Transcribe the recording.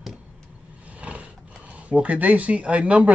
Well, Daisy, I number